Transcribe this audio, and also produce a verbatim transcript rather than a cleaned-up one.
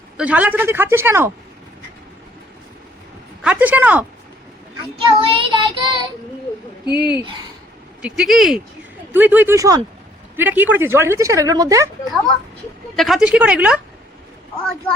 তো ঝাল লাগছে, তাহলে তুই খাচ্ছিস কেন? খাচ্ছিস কেন? কি টিকটিকি? তুই তুই তুই শোন, তুই এটা কি করেছিস? জল ঢেলেছিস কেন এগুলোর মধ্যে? তা খাচ্ছিস কি করে এগুলো?